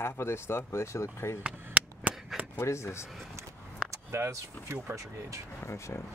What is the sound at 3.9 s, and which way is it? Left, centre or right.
Speech, right.